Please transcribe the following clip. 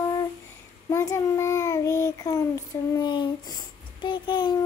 Mother Mary comes to me, speaking.